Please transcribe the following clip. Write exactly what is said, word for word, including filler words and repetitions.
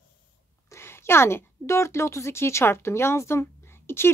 Yani dört ile otuz ikiyi çarptım yazdım. iki.